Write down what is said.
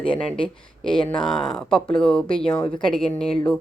అదేనండి, ఏమన్నా పప్పులు బియ్యం ఇవి కడిగిన నీళ్ళు.